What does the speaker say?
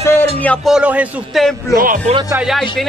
Ni Apolos en sus templos. No, Apolo está allá y tiene